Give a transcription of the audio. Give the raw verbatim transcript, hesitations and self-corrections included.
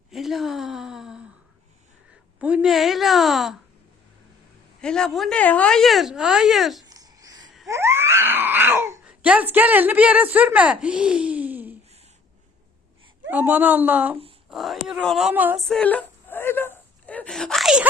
Ela. Bu ne Ela? Ela bu ne? Hayır, hayır. Gel gel, elini bir yere sürme. Aman Allah'ım. Hayır, olamaz Ela. Ela. Ela. Ay.